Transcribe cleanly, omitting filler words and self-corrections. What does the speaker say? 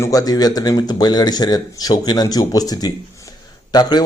रेणुका देवी यात्रेनिमित्त बैलगाडी शर्यत, शौकीनांची उपस्थिती. टाकळी.